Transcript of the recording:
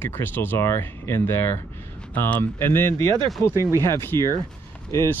Crystals are in there. And then the other cool thing we have here is